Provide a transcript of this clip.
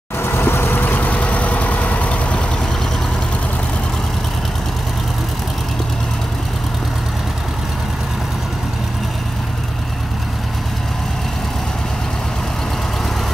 (no speech)